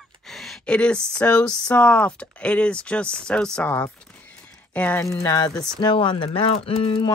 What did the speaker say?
It is so soft. It is just so soft. And the snow on the mountain.